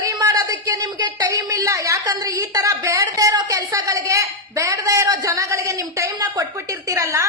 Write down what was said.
ಮಾಡೋದಕ್ಕೆ ನಿಮ್ಗೆ ಟೈಮ್ ಇಲ್ಲ. ಯಾಕಂದ್ರೆ ಈ ತರ ಬೇಡದೇ ಇರೋ ಕೆಲ್ಸಗಳಿಗೆ, ಬೇಡದೇ ಇರೋ ಜನಗಳಿಗೆ ನಿಮ್ ಟೈಮ್ ನ ಕೊಟ್ಬಿಟ್ಟಿರ್ತೀರಲ್ಲ.